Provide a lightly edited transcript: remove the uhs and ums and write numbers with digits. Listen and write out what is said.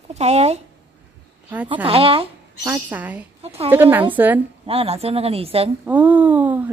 发财哎，发财啊！发财，发财！这个男生，那个男生，那个女生。哦。